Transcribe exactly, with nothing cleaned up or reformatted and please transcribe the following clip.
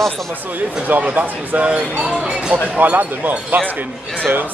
Last time I saw you, for example, at Busking was um, Occupy London, well, busking yeah, terms.